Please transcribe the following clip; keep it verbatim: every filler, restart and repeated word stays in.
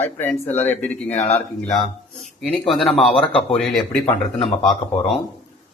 Hi friends, எல்லோரும் எப்படி இருக்கீங்க? நல்லா இருக்கீங்களா? இன்னைக்கு வந்து நம்ம அவரைக்காய் பொரியல் எப்படி பண்ணுறதுன்னு நம்ம பார்க்க போகிறோம்.